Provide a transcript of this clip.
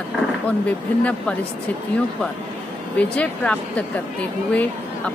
उन विभिन्न परिस्थितियों पर विजय प्राप्त करते हुए।